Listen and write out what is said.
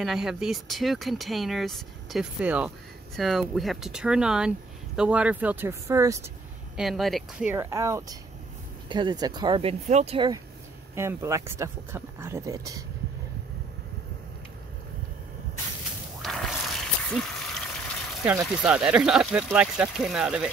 And I have these two containers to fill. So we have to turn on the water filter first and let it clear out because it's a carbon filter and black stuff will come out of it. See? I don't know if you saw that or not, but black stuff came out of it.